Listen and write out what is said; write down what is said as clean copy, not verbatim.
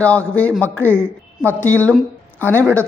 ஆகவே மக்கள் மத்தியிலும் அனைவரிடத்திலும்.